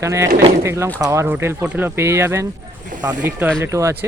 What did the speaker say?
এখানে একটা জিনিস দেখলাম, খাওয়ার হোটেল ফোটেলও পেয়ে যাবেন, পাবলিক টয়লেটও আছে।